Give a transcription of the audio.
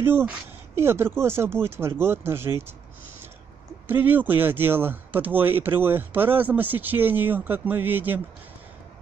И абрикоса будет вольготно жить. Прививку я делала подвое и привое по разному сечению, как мы видим.